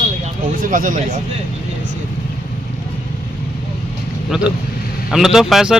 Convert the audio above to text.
অফিসে কাজে লাগে। আমরা তো ফায়ার।